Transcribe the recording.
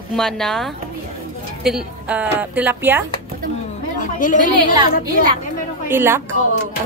Mana tilapia? Ilak. Ilak? Oo.